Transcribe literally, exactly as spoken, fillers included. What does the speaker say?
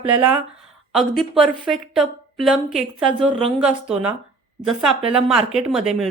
आपल्याला अगदी perfect plum केकचा जो रंग असतो ना, जसा आपल्याला मार्केटमध्ये मिळतो.